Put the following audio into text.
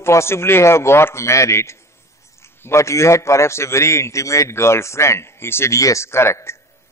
Possibly have got married, but you had perhaps a very intimate girlfriend. He said, yes, correct.